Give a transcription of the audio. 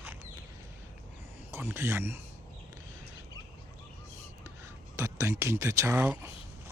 คนขยัน ตัดแต่งกิ่งแต่เช้า